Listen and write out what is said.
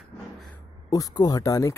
उसको हटाने।